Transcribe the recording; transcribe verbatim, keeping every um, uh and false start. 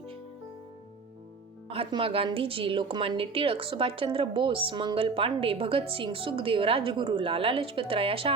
महात्मा गांधीजी, लोकमान्य टिळक, सुभाषचंद्र बोस, मंगल पांडे, भगतसिंग, सुखदेव, राजगुरू, लाला लजपतराय अशा.